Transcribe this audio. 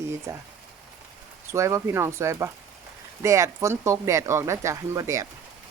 จ้ะ สวยบ่พี่น้องสวยบ่ แดดฝนตกแดดออกแล้วจ้ะเห็นบ่แดด